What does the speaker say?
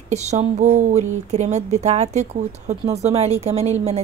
الشامبو والكريمات بتاعتك، وتنظمي عليه كمان المناديل.